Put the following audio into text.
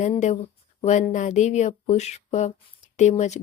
નંદવનના દિવ્ય પુષ્પ તેમજ.